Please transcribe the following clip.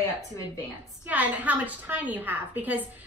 Up to advanced. Yeah, and how much time you have, because